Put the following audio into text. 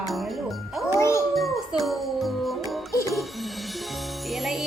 นะลูกโอ้ สูง สีอะไร